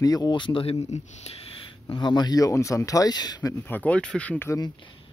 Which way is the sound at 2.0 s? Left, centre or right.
Left.